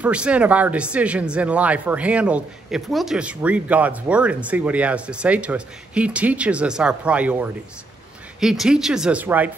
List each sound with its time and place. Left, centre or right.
0.0 s speech: centre